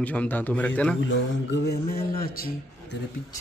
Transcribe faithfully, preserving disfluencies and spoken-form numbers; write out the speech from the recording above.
जो हम दांतों में रखते हैं ना। लौंग वे मैं लाची तेरे पीछे।